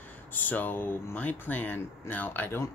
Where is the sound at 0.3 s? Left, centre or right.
Left.